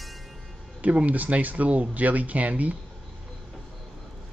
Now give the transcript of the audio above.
Give him this nice little jelly candy.